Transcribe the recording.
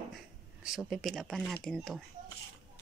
So, pipilapan natin to.